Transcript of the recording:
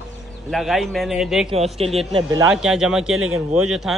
लगाई मैंने, देख उसके लिए इतने ब्लॉक यहाँ जमा किए, लेकिन वो जो था।